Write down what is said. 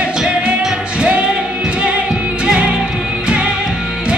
Change.